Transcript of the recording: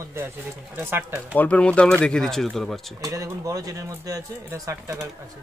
মধ্যে আছে, দেখুন এটা 60 টাকা। অল্পের মধ্যে আমরা দেখিয়ে দিচ্ছি যতটা পারছি। এটা দেখুন বড় চেনের মধ্যে আছে, এটা 60 টাকার আছে।